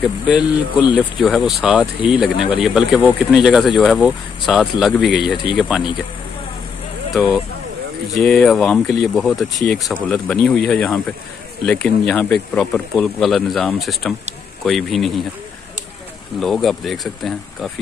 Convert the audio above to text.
कि बिल्कुल लिफ्ट जो है वो साथ ही लगने वाली है, बल्कि वो कितनी जगह से जो है वो साथ लग भी गई है, ठीक है, पानी के। तो ये अवाम के लिए बहुत अच्छी एक सहूलत बनी हुई है यहाँ पे, लेकिन यहाँ पे एक प्रॉपर पुल वाला निज़ाम सिस्टम कोई भी नहीं है। लोग आप देख सकते हैं काफ़ी।